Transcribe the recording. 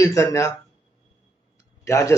തന്നെ.